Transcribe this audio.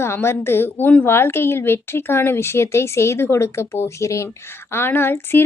அமர்ந்து உன் வாழ்க்கையில் வெற்றிக்கான விஷயத்தை செய்து கொடுக்கப் போகிறேன். ஆனால்.